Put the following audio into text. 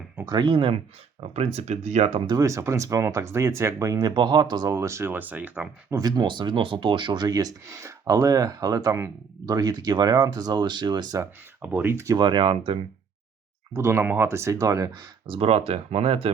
України. В принципі, я там дивився, в принципі, воно так здається, якби і небагато залишилося їх там, ну, відносно того, що вже є. Але там дорогі такі варіанти залишилися, або рідкі варіанти. Буду намагатися й далі збирати монети.